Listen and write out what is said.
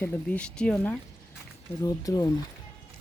বৃষ্টিও না, রৌদ্রও না।